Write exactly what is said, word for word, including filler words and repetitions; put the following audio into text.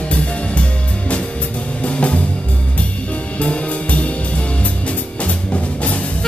(no speech)